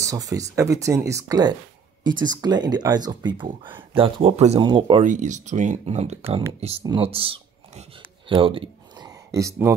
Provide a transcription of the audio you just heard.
Surface, everything is clear. It is clear in the eyes of people that what President Buhari is doing Nnamdi Kanu is not healthy. It's not.